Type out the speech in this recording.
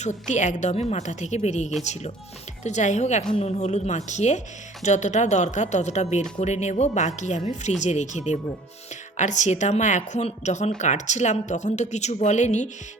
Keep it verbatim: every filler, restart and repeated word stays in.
সত্যি একদমই মাথা থেকে বেরিয়ে গেছিলো। তো যাই হোক, এখন নুন হলুদ মাখিয়ে যতটা দরকার ততটা বের করে নেব, বাকি আমি ফ্রিজে রেখে দেব। আর শ্বেতামা এখন যখন কাটছিলাম তখন তো কিছু বলেনি।